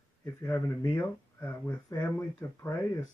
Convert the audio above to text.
If you're having a meal with family, to pray.